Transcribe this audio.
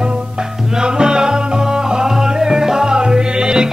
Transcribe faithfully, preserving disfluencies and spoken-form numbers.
Rama Rama Hare Hare.